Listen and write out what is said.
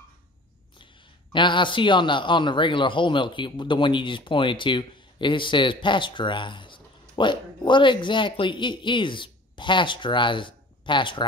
Now I see on the regular whole milk, the one you just pointed to, it says pasteurized. What exactly is pasteurized?